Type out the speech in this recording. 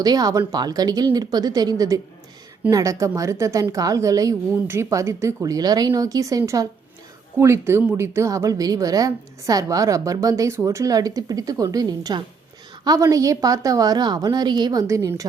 அவன் பால்கனியில் நிற்பது தெரிந்தது. நடக்க மறுத்த தன் கால்களை ஊன்றி பதித்து குளியலறை நோக்கி சென்றாள். குளித்து முடித்து அவள் வெளிவர சர்வா ரப்பர் பந்தை சுவற்றில் அடித்து பிடித்து கொண்டு நின்றான். அவனையே பார்த்தவாறு அவன் அருகே வந்து நின்றான்.